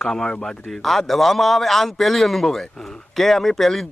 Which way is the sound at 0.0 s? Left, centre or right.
Centre.